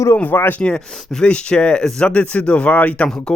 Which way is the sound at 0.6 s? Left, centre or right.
Centre.